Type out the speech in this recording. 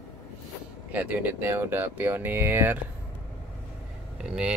Head unitnya udah Pioneer. Ini.